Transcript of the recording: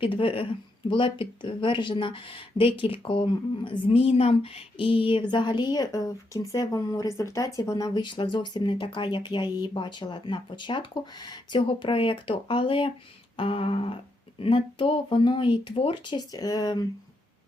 Була підтверджена декільком змінам, і взагалі в кінцевому результаті вона вийшла зовсім не така, як я її бачила на початку цього проєкту, але на то воно і творчість.